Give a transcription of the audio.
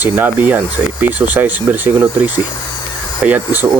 Sinabi yan sa Efeso 6 versikulo 13. Kaya't isuot